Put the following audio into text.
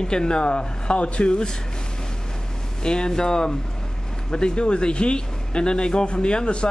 How-tos, and what they do is they heat, and then they go from the underside.